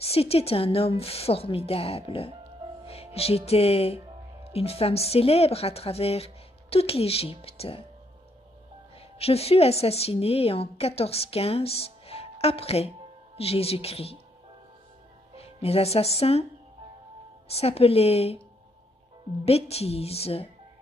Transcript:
C'était un homme formidable. J'étais une femme célèbre à travers toute l'Égypte. Je fus assassinée en 1415 après Jésus-Christ. Mes assassins s'appelaient Bêtise.